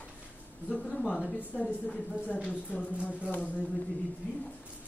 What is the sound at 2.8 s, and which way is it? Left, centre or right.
Speech, left.